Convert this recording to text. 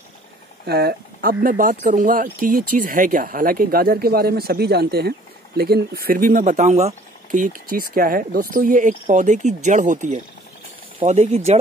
अब मैं बात करूंगा कि ये चीज़ है क्या। हालांकि गाजर के बारे में सभी जानते हैं, लेकिन फिर भी मैं बताऊंगा कि ये चीज़ क्या है। दोस्तों, ये एक पौधे की जड़ होती है, पौधे की जड़।